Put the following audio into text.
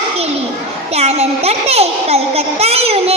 केली. त्यानंतर ते कलकत्ता.